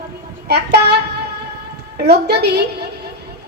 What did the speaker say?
একটা লোক যদি